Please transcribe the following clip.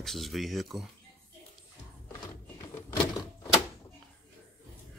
Vehicle.